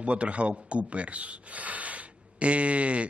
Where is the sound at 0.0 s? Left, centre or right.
Right.